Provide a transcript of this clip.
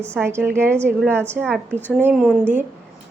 Cycle garage এগুলো আছে। আর পিছনেই মন্দির।